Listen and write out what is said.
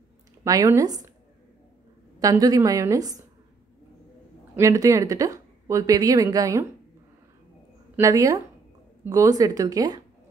Mayonnaise, tandoori mayonnaise ரெண்டுத்தையும் எடுத்துகிட்டு ஒரு பெரிய வெங்காயம், நிறைய கோஸ் எடுத்திருக்கேன்.